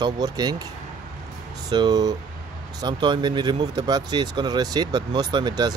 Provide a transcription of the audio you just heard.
Stop working. So sometime when we remove the battery it's gonna reset, but most time it doesn't.